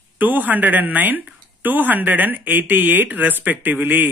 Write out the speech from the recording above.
209, 288 respectively.